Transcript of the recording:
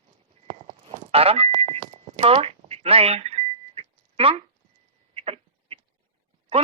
आराम? हो. नाही. मग? कोण?